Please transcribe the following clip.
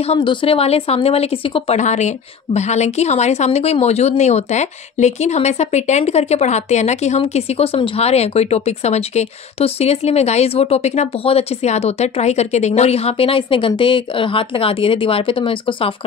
हम दूसरे वाले सामने वाले किसी को पढ़ा रहे हैं, हालांकि हमारे सामने कोई मौजूद नहीं होता है, लेकिन हम ऐसा प्रिटेंड करके पढ़ाते हैं ना कि हम किसी को समझा रहे हैं कोई टॉपिक समझ के, तो सीरियसली में गाइज वो टॉपिक ना बहुत अच्छे से याद होता है, ट्राई करके देखना। और यहाँ पे ना इसने गंदे हाथ लगा दिए थे दीवार पे, तो मैं इसको साफ कर।